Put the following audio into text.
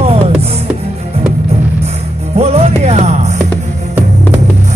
Polonia.